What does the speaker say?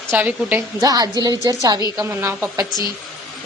चावी कुठे? जा आजीला विचार, चावी आहे का म्हणा पप्पाची.